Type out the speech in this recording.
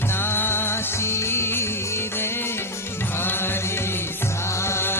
નાસી રે મારી.